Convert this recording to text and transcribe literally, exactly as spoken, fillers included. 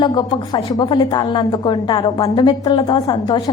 గొప్ప శుభ ఫలితాలను అందుకుంటారు. బంధుమిత్రులతో సంతోషంగా.